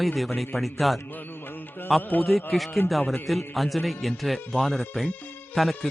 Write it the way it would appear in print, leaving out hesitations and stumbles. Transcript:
வாயுதேவனை பணித்தார். அப்போது கிஷ்கிந்தாவனத்தில் அஞ்சனை என்ற வானரப் பெண் தனக்கு